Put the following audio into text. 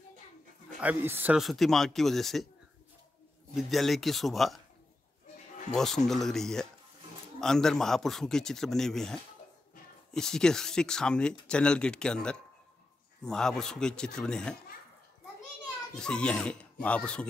अब इस सरस्वती माँ की वजह से विद्यालय की शोभा बहुत सुंदर लग रही है। अंदर महापुरुषों के चित्र बने हुए हैं। इसी के ठीक सामने चैनल गेट के अंदर महापुरुषों के चित्र बने हैं, जैसे ये हैं महापुरुषों के।